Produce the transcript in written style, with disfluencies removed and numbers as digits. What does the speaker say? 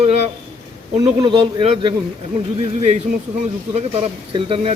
এরা অন্য কোনো দল, এরা দেখুন এখন যদি এই সমস্ত সঙ্গে যুক্ত থাকে তারা শেল্টার নেওয়ার।